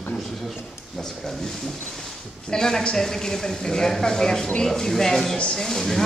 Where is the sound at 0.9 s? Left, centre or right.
Centre.